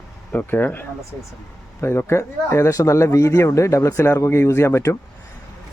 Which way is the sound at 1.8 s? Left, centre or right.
Left.